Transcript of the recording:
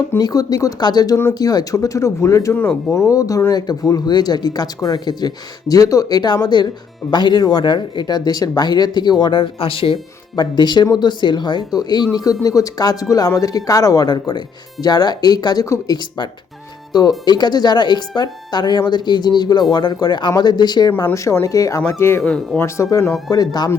নিখুঁত নিখুঁত কাজের জন্য কি হয়, ছোট ছোট ভুলের জন্য বড় ধরনের একটা ভুল হয়ে যায় কি কাজ করার ক্ষেত্রে। যেহেতু এটা আমাদের বাইরের অর্ডার, এটা দেশের বাইরের থেকে অর্ডার আসে বাট দেশের মধ্যে সেল হয়, তো এই নিখুঁত নিখুঁত কাজগুলো আমাদেরকে কারা অর্ডার করে? যারা এই কাজে খুব এক্সপার্ট। তো এই কাজে যারা এক্সপার্ট তারাই আমাদেরকে এই জিনিসগুলো অর্ডার করে। আমাদের দেশের মানুষে অনেকে আমাকে হোয়াটসঅ্যাপে নক করে দাম।